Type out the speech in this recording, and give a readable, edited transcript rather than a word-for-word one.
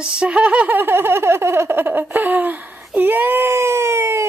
Yay!